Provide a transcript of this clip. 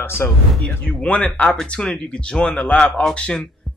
So if you want an opportunity to join the live auction,